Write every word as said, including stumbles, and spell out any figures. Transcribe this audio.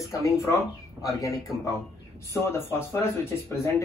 Coming from organic compound. So the phosphorus which is present